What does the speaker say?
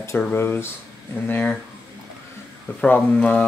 Turbos in there. The problem